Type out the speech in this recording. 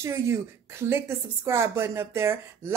Sure you click the subscribe button up there.